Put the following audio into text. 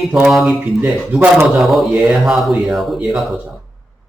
더하기 B인데 누가 더 작어? 얘하고 얘하고 얘가 더 작아.